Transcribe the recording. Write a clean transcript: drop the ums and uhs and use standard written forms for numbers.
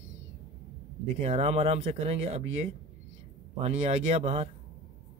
देखें आराम आराम से करेंगे। अब ये पानी आ गया बाहर।